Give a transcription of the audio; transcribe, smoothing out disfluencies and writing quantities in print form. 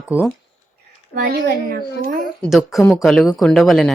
వాలి వలన నాకు దుఃఖము కలుగుకుండవలెనని.